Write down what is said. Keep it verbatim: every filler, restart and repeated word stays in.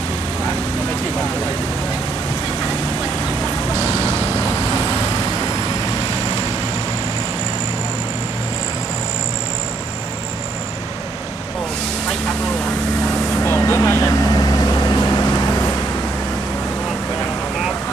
ไปกลับเราเหรอ ทุกวันเลย ครับ